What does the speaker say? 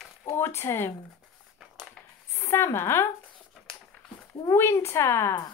Autumn, summer, winter.